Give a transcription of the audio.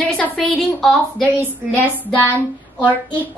There is a fading off, there is less than or equal.